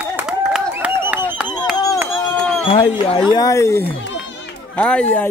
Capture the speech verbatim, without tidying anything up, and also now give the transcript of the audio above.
Ay, ay, ay. Ay, ay.